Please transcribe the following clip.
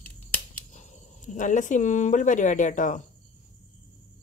നല്ല സിമ്പിൾ പരിപാടി കേട്ടോ.